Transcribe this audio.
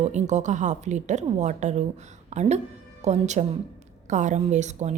ఇంకొక half litre water and కొంచెం కారం వేసుకొని.